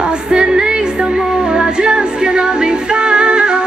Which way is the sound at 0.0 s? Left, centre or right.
Right.